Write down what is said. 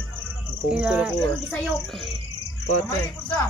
Pungkol ako ah. Patay.